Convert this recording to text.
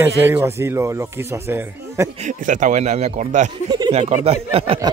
En serio, así lo quiso hacer. Esa está buena, me acordás. Me acordás.